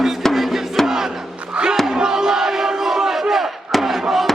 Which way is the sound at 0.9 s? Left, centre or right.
Centre.